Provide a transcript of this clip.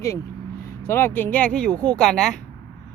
กิ่ง สำหรับกิ่งแยกที่อยู่คู่กันนะ